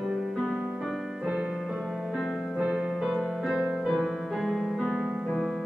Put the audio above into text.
(no speech)